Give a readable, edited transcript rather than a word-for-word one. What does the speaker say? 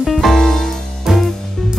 (no speech)